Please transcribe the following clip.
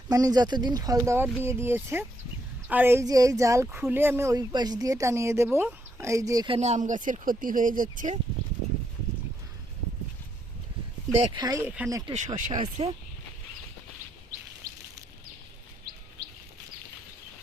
মানে যতদিন ফল দেওয়ার দিয়ে দিয়েছে। আর এই যে এই জাল খুলে আমি ওই পাশ দিয়ে টানিয়ে দেব। এই যে এখানে আম গাছের ক্ষতি হয়ে যাচ্ছে, দেখাই। এখানে একটা শশা আছে।